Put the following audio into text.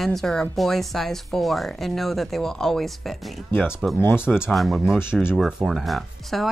Men's or a boy's size 4 and know that they will always fit me. Yes, but most of the time with most shoes you wear 4.5. So